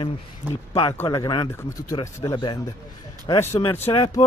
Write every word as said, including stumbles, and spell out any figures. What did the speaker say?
Il palco alla grande come tutto il resto della band. Adesso Merce Report.